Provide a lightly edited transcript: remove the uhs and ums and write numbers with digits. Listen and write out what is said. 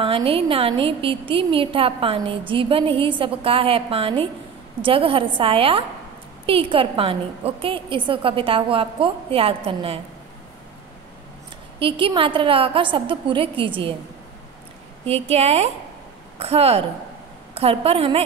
पानी नानी पीती मीठा पानी, जीवन ही सबका है पानी, जग हरसाया पीकर पानी। ओके, इस कविता को आपको याद करना है। ई की मात्रा लगाकर शब्द पूरे कीजिए। ये क्या है? खर। खर पर हमें।